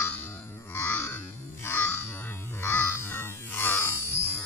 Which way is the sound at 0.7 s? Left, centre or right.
Left.